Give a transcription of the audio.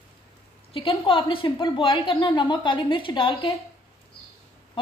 Chicken को आपने simple boil करना, नमक काली मिर्च डाल के।